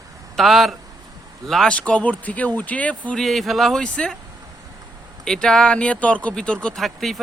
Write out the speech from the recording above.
তার লাশ কবর থেকে উঠিয়ে পুড়িয়ে ফেলা হয়েছে। এটা নিয়ে তর্ক বিতর্ক থাকতেই পারে।